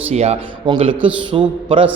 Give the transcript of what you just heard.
உங்களுக்கு சூப்பராக.